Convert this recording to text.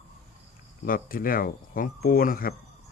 รอบที่แล้วของปูนะครับ